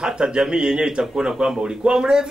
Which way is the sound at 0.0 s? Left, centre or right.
Centre.